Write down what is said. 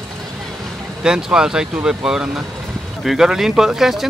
Den tror jeg altså ikke, du vil prøve, den der. Bygger du lige en båd, Christian?